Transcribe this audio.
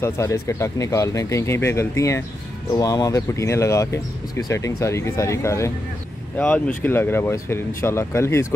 साथ सारे इसके टक निकाल रहे हैं, कहीं कहीं पे गलती हैं तो वहाँ वहाँ पे पुटीने लगा के उसकी सेटिंग सारी की सारी कर रहे हैं। आज मुश्किल लग रहा है बॉयज़, फिर इंशाल्लाह कल ही इसको।